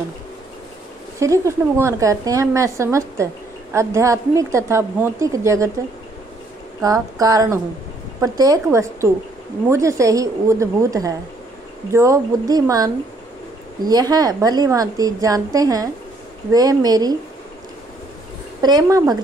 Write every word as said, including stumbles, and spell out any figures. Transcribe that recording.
श्री कृष्ण भगवान कहते हैं, मैं समस्त आध्यात्मिक तथा भौतिक जगत का कारण हूँ। प्रत्येक वस्तु मुझसे ही उद्भूत है। जो बुद्धिमान यह भलीभांति जानते हैं वे मेरी प्रेमा भक्ति।